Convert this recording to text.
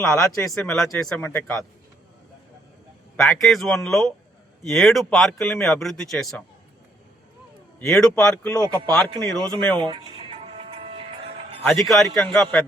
అలా చేసాం ఇలా చేసామంటే కాదు. ప్యాకేజ్ 1లో 7 పార్కుల్ని మేము అభివృద్ధి చేసాం. 7 పార్కుల్లో ఒక పార్క్ని ఈరోజు మేము అధికారికంగా పెద్ద